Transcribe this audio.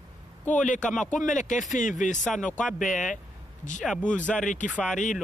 Ko le kama ko mɛlɛkɛ fɛn fɛn sa nɔ k'a bɛ Abuzari Kifari.